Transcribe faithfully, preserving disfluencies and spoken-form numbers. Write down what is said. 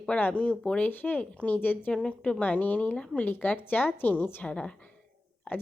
এরপর আমি উপরে এসে নিজের জন্য একটু বানিয়ে নিলাম লিকার চা, চিনি ছাড়া।